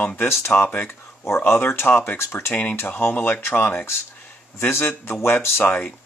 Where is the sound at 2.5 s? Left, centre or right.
Left.